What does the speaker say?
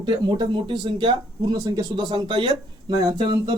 मोठ्यात मोठी संख्या पूर्ण संख्या सुद्धा सांगता येत नाही. आणि त्यानंतर.